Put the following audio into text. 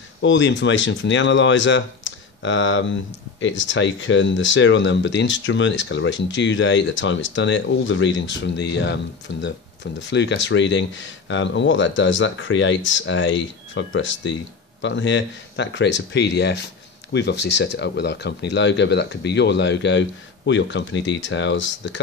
All the information from the analyzer. It's taken the serial number, the instrument, its calibration due date, the time it's done it, all the readings from the flue gas reading, and what that does, that creates a, if I press the button here, that creates a PDF. We've obviously set it up with our company logo, but that could be your logo or your company details, the